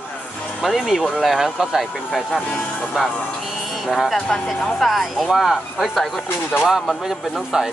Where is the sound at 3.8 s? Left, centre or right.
Centre.